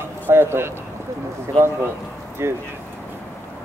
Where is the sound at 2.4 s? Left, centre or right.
Right.